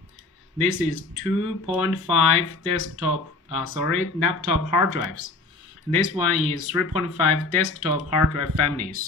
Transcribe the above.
This is 2.5 desktop, laptop hard drives. This one is 3.5 desktop hard drive families.